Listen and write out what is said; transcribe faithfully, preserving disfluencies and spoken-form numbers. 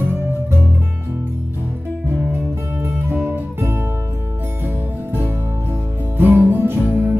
不知。